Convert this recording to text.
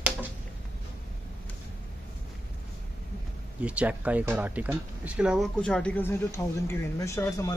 ये चेक का एक और आर्टिकल। इसके अलावा कुछ आर्टिकल्स हैं जो 1000 की रेंज में। शर्ट्स हमारे।